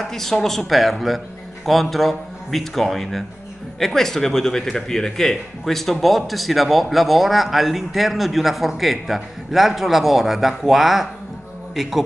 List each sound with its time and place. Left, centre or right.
0.0 s a man's voice: centre